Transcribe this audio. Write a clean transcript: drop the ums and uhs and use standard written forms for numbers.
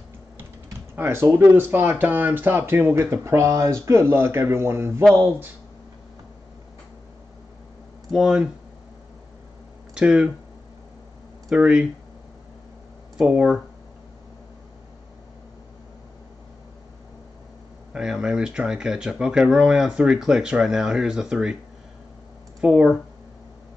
All right, so we'll do this 5 times. Top 10 will get the prize. Good luck, everyone involved. 1, 2, 3, 4. Hang on, maybe it's trying to catch up. Okay, we're only on 3 clicks right now. Here's the 3, 4.